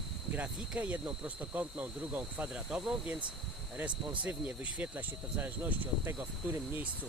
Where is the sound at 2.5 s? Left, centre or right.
Right.